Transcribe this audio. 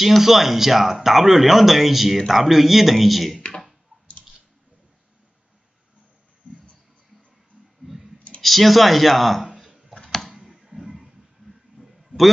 先算一下 W0 等于几，W1 等于几。先算一下啊，不用。